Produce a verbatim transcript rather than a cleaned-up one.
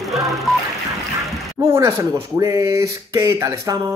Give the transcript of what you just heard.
Muy buenas, amigos culés, ¿qué tal estamos?